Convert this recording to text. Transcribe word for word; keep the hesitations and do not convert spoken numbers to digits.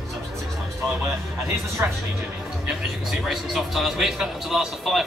Six times tyre wear. And here's the strategy, Jimmy. Yep, as you can see, racing soft tyres. We expect them to last for five.